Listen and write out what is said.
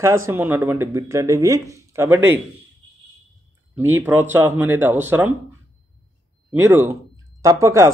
అవకాశం ఉన్నటువంటి బిట్లు అండి ఇవి. కాబట్టి మీ ప్రోత్సాహం అనేది అవసరం. మీరు తప్పక.